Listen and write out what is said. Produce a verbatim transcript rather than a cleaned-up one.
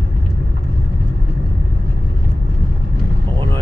I want to.